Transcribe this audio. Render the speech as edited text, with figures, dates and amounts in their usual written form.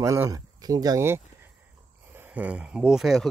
굉장히 모세.